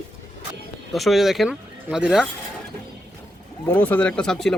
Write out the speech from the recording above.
দর্শক এই যে দেখেন মাদিরা বড় সাইজের একটা সাপ ছিল।